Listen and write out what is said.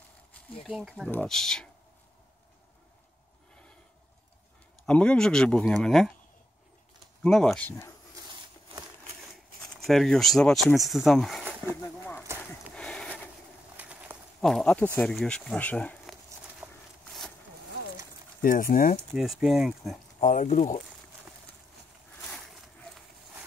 Piękne. Zobaczcie. A mówią, że grzybów nie ma, nie? No właśnie. Sergiusz, zobaczymy, co ty tam. O, a tu Sergiusz, proszę. Jest, nie? Jest piękny. Ale grucho.